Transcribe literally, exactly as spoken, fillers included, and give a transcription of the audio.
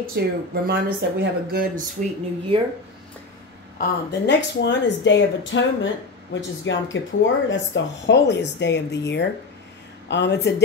To remind us that we have a good and sweet new year. Um, the next one is Day of Atonement, which is Yom Kippur. That's the holiest day of the year. Um, it's a